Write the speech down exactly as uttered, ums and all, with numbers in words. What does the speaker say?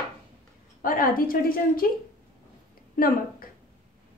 और आधी छोटी चमची नमक।